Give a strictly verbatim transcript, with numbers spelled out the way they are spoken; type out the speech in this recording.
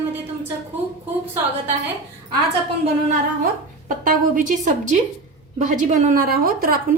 मध्ये तुमचं खूप खूप स्वागत आहे. आज आपण बनवणार आहोत पत्तागोबीची सब्जी भाजी बनवणार आहोत. तर आपण.